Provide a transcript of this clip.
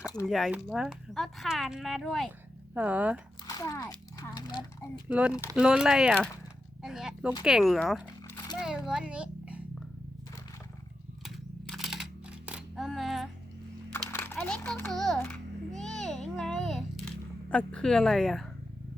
คันใหญ่มาก เอาถ่านมาด้วย เหรอ ใช่ถ่านรถอัน รถอะไรอ่ะ อันเนี้ย รถเก่งเหรอ ไม่รถนี้ เอามา อันนี้ก็คือ นี่ไง อ่ะคืออะไรอ่ะ